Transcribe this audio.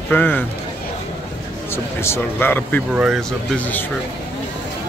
Japan. It's a lot of people right here. It's a busy strip.